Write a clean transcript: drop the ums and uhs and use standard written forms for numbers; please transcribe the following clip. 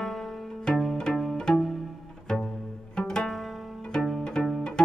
(no speech)